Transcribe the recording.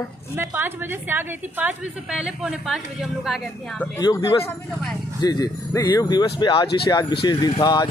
मैं 5 बजे से आ गई थी, 5 बजे से पहले 4:45 बजे हम लोग आ गए थे यहाँ पे। योग दिवस, जी जी नहीं, योग दिवस पे आज जैसे आज विशेष दिन था, आज।